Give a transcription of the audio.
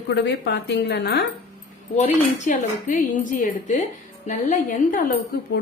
கூடவே பாத்தீங்கன்னா 1 இன்ச்சு அளவுக்கு இஞ்சி எடுத்து நல்லா எந்த அளவுக்கு